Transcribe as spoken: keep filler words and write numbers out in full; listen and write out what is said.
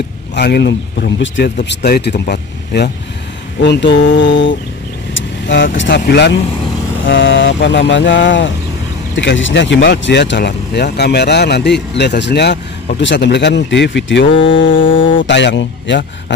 Angin berhembus dia tetap stay di tempat ya. Untuk uh, kestabilan uh, apa namanya tiga sisinya gimbal dia jalan ya. Kamera nanti lihat hasilnya waktu saya tampilkan di video tayang ya.